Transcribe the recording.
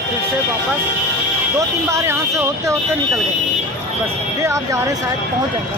फिर से वापस 2-3 बार यहाँ से होते होते निकल गए बस। फिर आप जा रहे हैं, शायद पहुँच जाएंगे।